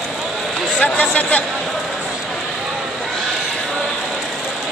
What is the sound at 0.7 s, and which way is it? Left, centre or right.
Speech, left.